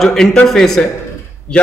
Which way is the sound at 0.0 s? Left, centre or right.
Centre.